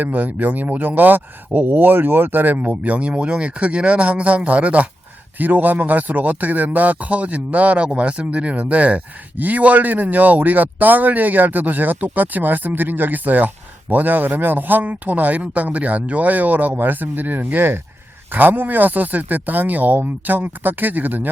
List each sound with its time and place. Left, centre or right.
0.0 s speech: right